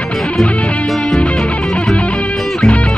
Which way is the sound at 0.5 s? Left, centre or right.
Left.